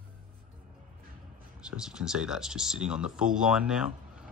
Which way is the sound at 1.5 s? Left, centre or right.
Centre.